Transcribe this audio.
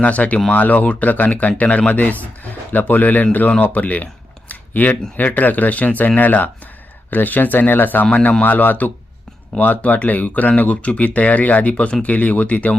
साठी मालवाहू ट्रक आणि कंटेनरमध्ये लपवलेले ड्रोन वापरले. हे ट्रक रशियन सैन्याला सामान्य मालवाहतूक वाटले. युक्रेनने गुपचूप ही तयारी आधीपासून केली होती. तेव्हा.